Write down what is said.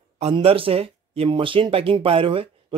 अंदर से ये machine packing pyro है। तो।